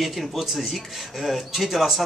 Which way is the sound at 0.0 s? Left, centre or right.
Centre.